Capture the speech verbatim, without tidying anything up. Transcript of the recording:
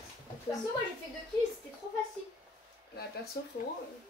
Perso, moi j'ai fait deux kills, c'était trop facile. La perso, frérot.